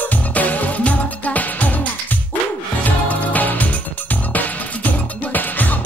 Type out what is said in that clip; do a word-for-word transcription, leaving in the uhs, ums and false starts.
Now I've got a lot. Ooh. To get what's out.